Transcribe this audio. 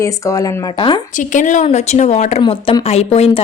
చేసుకోవాలన్నమాట. చికెన్లో వచ్చిన వాటర్ మొత్తం అయిపోయిన